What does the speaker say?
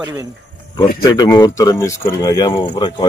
କରିବେନି? ପ୍ରତ୍ୟେକଟି ମୁହୂର୍ତ୍ତରେ ମିସ୍ କରିବି ଆଜ୍ଞା, ମୁଁ ପୁରା।